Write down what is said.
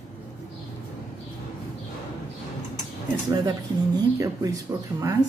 Essa vai dar pequenininha, porque eu pus pouca massa.